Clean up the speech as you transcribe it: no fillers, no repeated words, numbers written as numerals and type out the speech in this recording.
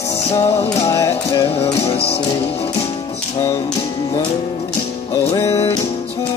Song I ever sing. Summer, winter.